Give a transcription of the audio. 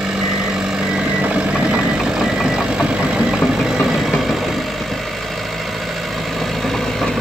(no speech)